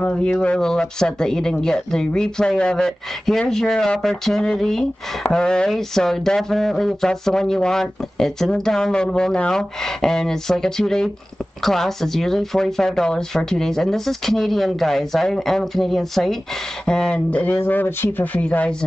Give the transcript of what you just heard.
Of you were a little upset that you didn't get the replay of it. Here's your opportunity. All right, so definitely if that's the one you want, it's in the downloadable now, and it's like a 2-day class. It's usually $45 for 2 days, and this is Canadian, guys. I am a Canadian site, and it is a little bit cheaper for you guys.